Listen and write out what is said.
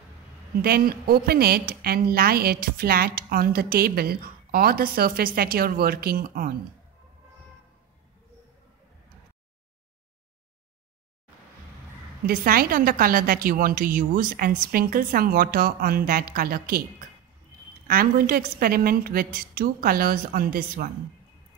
Then open it and lie it flat on the table or the surface that you're working on. Decide on the color that you want to use and sprinkle some water on that color cake. I'm going to experiment with two colors on this one.